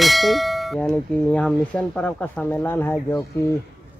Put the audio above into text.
यानी कि यहाँ मिशन पर्व का सम्मेलन है जो कि।